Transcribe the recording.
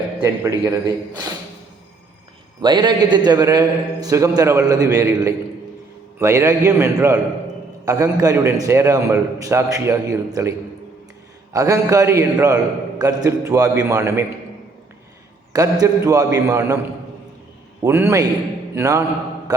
தென்படுகிறது. வைராக்கியத்தை தவிர சுகம் தர வல்லது வேறில்லை. வைராக்கியம் என்றால் அகங்காரியுடன் சேராமல் சாட்சியாக இருத்தலை. அகங்காரி என்றால் கர்த்திருவாபிமானமே. கர்த்திருவாபிமானம் உண்மை நான்.